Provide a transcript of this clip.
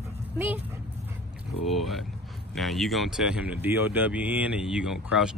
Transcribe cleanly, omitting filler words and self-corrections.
Me. Good. Now you going to tell him the D-O-W-N and you going to crouch